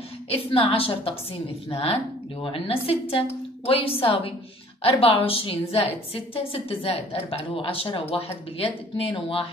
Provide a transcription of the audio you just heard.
12 تقسيم 2 اللي هو عندنا 6، ويساوي 24 زائد 6، 6 زائد 4 اللي هو 10 و1 باليد، 2 و1.